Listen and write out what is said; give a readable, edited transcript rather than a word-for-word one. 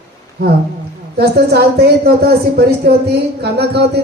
हा, जास्त चालता येत नव्हतं अशी परिस्थिती होती. खाना खावती.